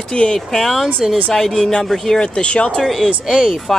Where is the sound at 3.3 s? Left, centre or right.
Right.